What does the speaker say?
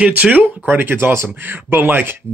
Kid 2? Karate Kid's awesome. But like,